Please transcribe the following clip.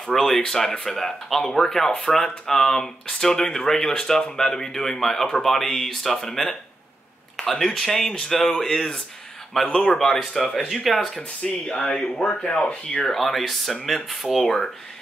Really excited for that. On the workout front, still doing the regular stuff. I'm about to be doing my upper body stuff in a minute. A new change though is my lower body stuff. As you guys can see, I work out here on a cement floor.